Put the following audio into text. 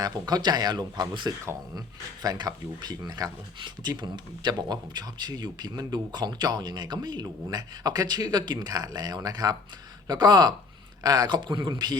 ผมเข้าใจอารมณ์ความรู้สึกของแฟนคลับยูพิงนะครับ จริงๆผมจะบอกว่าผมชอบชื่อยูพิงมันดูของจองยังไงก็ไม่รู้นะ เอาแค่ชื่อก็กินขาดแล้วนะครับ แล้วก็ ขอบคุณคุณพี